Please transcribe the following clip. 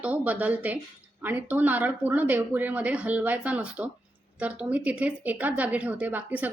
तो बदलते आणि तो नारळ पूर्ण देवपूजेमध्ये हलवायचा नसतो, तर तो मी तिथेच एकाच जागी ठेवते. बाकी सगळं.